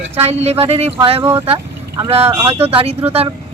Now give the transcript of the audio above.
Child লেবারের এই ভয়াবহতা আমরা হয়তো দারিদ্রতার।